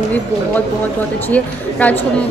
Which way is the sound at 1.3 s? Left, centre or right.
Centre.